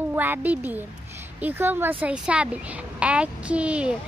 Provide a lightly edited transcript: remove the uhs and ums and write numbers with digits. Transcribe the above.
A Bibi. E como vocês sabem, é que